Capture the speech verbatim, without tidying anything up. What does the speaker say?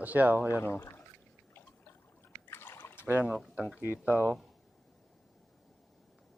Siya, oh, ayan oh. Ayan oh, kitang kita oh.